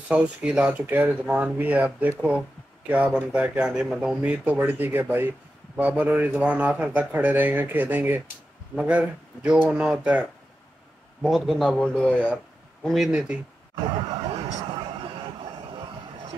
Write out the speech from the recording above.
सऊद शकील आ चुके हैं, रिजवान भी है। अब देखो क्या बनता है क्या नहीं। मतलब उम्मीद तो बड़ी थी कि भाई बाबर और रिजवान आखिर तक खड़े रहेंगे, खेलेंगे, मगर जो होना होता है। बहुत गंदा बोल्ड हुआ यार, उम्मीद नहीं थी।